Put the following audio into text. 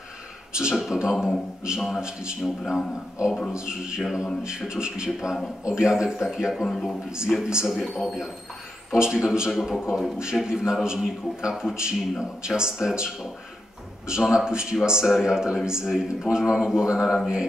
Przyszedł do domu, żona ślicznie ubrana, obrus zielony, świeczuszki się palą, obiadek taki, jak on lubi, zjedli sobie obiad. Poszli do dużego pokoju, usiedli w narożniku, cappuccino, ciasteczko. Żona puściła serial telewizyjny, położyła mu głowę na ramieniu.